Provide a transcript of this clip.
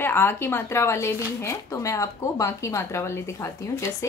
आ की मात्रा वाले भी हैं, तो मैं आपको बाकी मात्रा वाले दिखाती हूँ। जैसे।